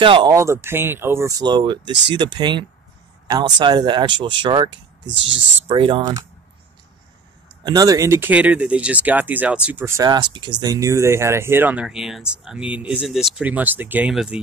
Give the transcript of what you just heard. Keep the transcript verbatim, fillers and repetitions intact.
Got all the paint overflow. You see the paint outside of the actual shark? It's just sprayed on. Another indicator that they just got these out super fast because they knew they had a hit on their hands. I mean, isn't this pretty much the game of the